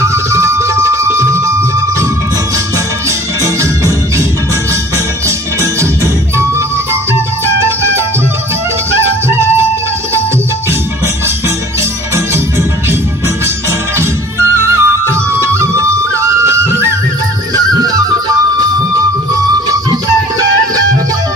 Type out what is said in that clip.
(no speech)